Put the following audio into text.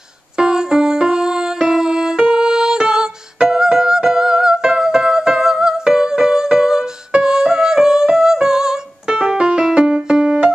Fa la la la la la, fa la la, fa la la, fa la la, fa la la la la.